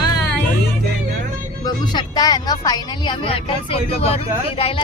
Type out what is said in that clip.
बघू शकता यांना, फायनली आम्ही अटल सेतूवरून फिरायला.